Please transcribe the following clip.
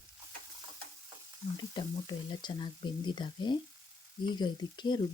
ನೋಡಿ, ಟೊಮೊಟೊ ಎಲ್ಲ ಚೆನ್ನಾಗಿ ಬೆಂದಿದ್ದಾವೆ. ಈಗ ಇದಕ್ಕೆ.